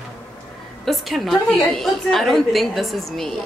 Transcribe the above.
This cannot be me. I don't think this is me.